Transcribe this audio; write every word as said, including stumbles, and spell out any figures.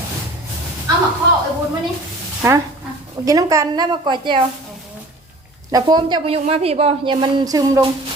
เอามาข้อไอ้บุญมานี่ ฮะมากินน้ำกันได้มาก่อยแจว เดี๋ยวโพมเจ้าพยุกมาพี่บ่อย่ามันซึมลง